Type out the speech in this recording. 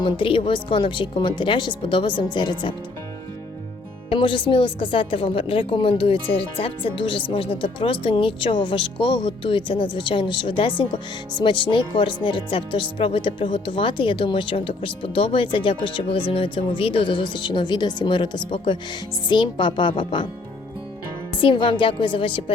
Коментарі і обов'язково напишіть в коментарях, чи сподобався вам цей рецепт. Я можу сміло сказати вам, рекомендую цей рецепт. Це дуже смачно та просто, нічого важкого, готується надзвичайно швидесенько, смачний, корисний рецепт. Тож спробуйте приготувати, я думаю, що вам також сподобається. Дякую, що були зі мною в цьому відео. До зустрічі в новому відео. Всім миру та спокою. Всім па-па-па-па. Всім вам дякую за ваші